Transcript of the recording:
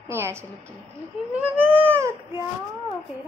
ନେଇ ଆସ, ଲୁକି।